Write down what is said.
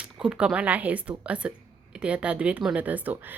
खूप कमाल आहेस तू, असं इथे आता अद्वैत म्हणत असतो.